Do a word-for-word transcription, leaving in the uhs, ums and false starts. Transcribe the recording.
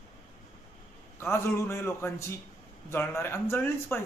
का जळू नये लोकांची? जळणारे आणि जळलीच पाहिजे.